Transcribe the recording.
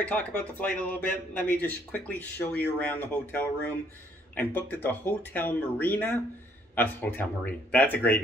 I talk about the flight a little bit, let me just quickly show you around the hotel room. I'm booked at the Hotel Marina. Hotel Marina, that's a great